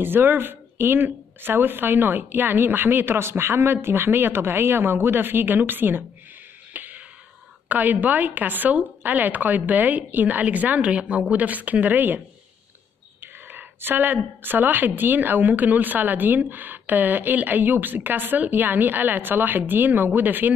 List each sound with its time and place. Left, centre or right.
0.0 s speech: right
6.7 s a sound: right
7.6 s speech: right
13.2 s speech: right